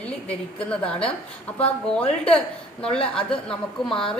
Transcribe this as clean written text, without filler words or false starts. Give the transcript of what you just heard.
ധരിക്കുന്നതാണ്. അപ്പോൾ ആ ഗോൾഡ് എന്നുള്ള അത് നമുക്ക് മാറി.